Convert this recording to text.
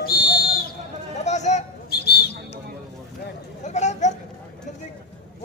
शाबाश है। चल बेटा फिर नजदीक।